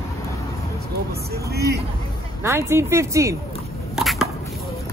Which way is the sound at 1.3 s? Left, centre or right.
Right.